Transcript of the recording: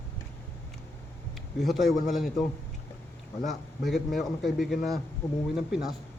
Dito sa Taiwan wala nito. Wala. Mahigit meron kami kaibigan na umuwi ng Pinas.